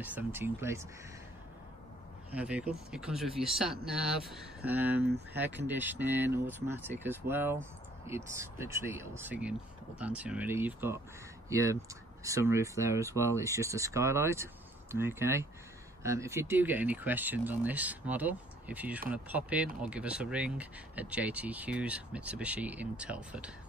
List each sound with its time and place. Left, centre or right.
0.0 s speech: centre
2.3 s speech: centre